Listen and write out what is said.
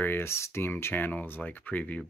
Various Steam channels like Preview.